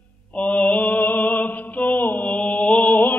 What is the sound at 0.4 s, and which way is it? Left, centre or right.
Mantra, left.